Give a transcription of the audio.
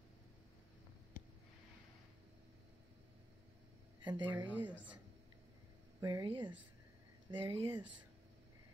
And there he is. Where he is. There he is.